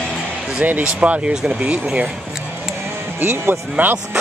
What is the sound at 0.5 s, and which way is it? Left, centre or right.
Speech, right.